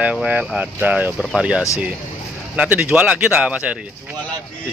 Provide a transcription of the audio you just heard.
Rewel ada ya, bervariasi. Nanti dijual lagi ta Mas Heri? Jual lagi.